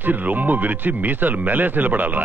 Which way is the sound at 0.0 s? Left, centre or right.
Right.